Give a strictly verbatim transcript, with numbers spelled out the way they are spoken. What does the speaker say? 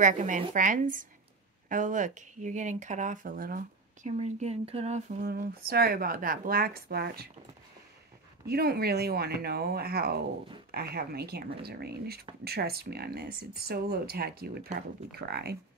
Recommend, friends. Oh, look, you're getting cut off a little. Camera's getting cut off a little. Sorry about that black splotch. You don't really want to know how I have my cameras arranged. Trust me on this. It's so low tech you would probably cry.